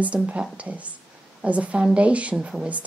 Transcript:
Wisdom practice, as a foundation for wisdom.